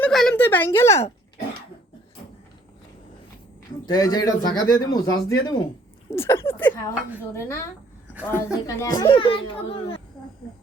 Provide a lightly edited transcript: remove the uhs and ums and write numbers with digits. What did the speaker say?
আমি কইলাম তুই ব্যাং গেল। তাই যে এটা জায়গা দিয়ে দিমু, জাজ দিয়ে দিমু। খাওয়ান জোরে না যেখানে।